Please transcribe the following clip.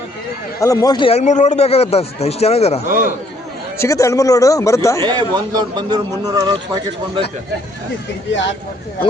ಅಲ್ಲ, mostly 2-3 load ಬೇಕಾಗತ್ತೆ ಅನ್ಸುತ್ತೆ. ಇಷ್ಟು ಜನ ಇದ್ದಾರಾ? ಸಿಗುತ್ತೆ 2-3 ಲೋಡು ಬರುತ್ತಾ? ಏ, ಒಂದ್ ಲೋಡ್ ಬಂದಿರೋ 360 ಪ್ಯಾಕೆಟ್ ಬಂದೈತೆ.